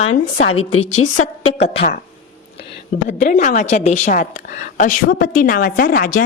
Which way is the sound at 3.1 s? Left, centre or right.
Left.